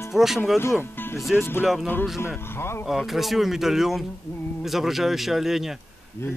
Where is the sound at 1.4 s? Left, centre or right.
Left.